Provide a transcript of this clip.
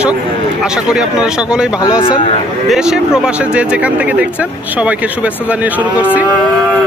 আশা করি আপনারা সকলেই ভালো আছেন। দেশে প্রবাসে যে যেখান থেকে দেখছেন সবাইকে শুভেচ্ছা জানিয়ে শুরু করছি।